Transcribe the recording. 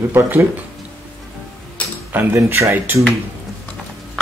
Paper clip, and then try to.